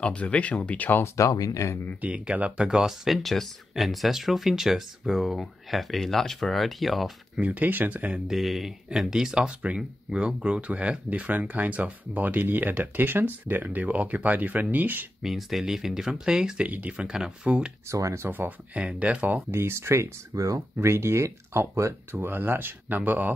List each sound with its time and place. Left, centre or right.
0.0 s speech: left
1.0 s speech: left
2.0 s speech: right
2.7 s speech: centre
7.4 s speech: right
8.3 s speech: centre; by 15.0 s right
15.2 s speech: centre
16.6 s speech: right
17.8 s speech: right
18.7 s speech: right
19.5 s speech: right
22.1 s speech: right
22.9 s speech: right